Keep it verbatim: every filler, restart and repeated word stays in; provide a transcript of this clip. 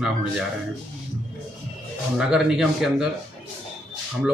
चुनाव होने जा रहे हैं और नगर निगम के अंदर हम लोग।